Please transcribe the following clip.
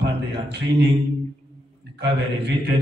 Pande ya training nikawa elevated.